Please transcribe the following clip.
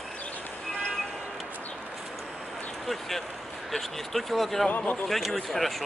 То есть я, конечно, не 100 килограмм, но втягивает хорошо.